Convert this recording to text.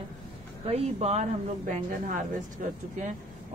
कई बार हम लोग बैंगन हार्वेस्ट कर चुके हैं।